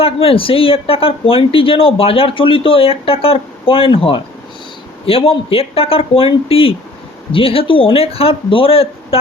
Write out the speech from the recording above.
রাখবেন সেই 1 টাকার কয়েনটি যেন বাজার চলিত 1 টাকার কয়েন হয় এবং 1 টাকার কয়েনটি যেহেতু অনেক হাত ধরে।